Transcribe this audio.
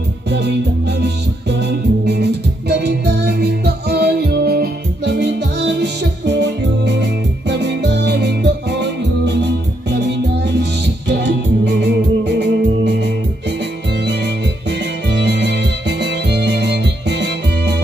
Ndavi ndavi xika yu, ndavi ndavi ndo'o yu, ndavi ndavi xaku yu, ndavi ndavi ndo'o yu, ndavi ndavi xika yu.